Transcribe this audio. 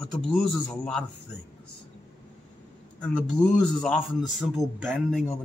But the blues is a lot of things. And the blues is often the simple bending of